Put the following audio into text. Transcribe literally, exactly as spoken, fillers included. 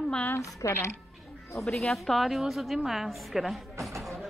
Máscara. Obrigatório o uso de máscara.